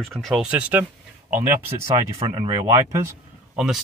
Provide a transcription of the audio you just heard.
Control system. On the opposite side, your front and rear wipers. On the